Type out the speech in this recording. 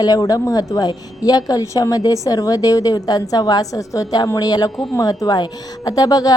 एवढं महत्त्व आहे. या कलशामध्ये सर्व देवदेवतांचा वास असतो, त्यामुळे याला खूप महत्त्व आहे. आता बघा.